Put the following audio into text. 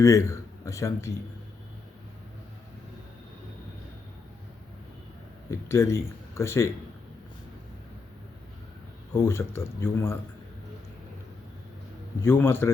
उद्वेग, अशांती इत्यादी कसे होऊ शकतात? जीवमात्र.